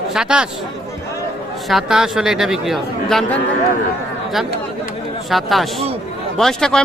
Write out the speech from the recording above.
27, 27 হলে এটা বিক্রি হবে। যান যান যান যান। 27। বয়সটা কয়?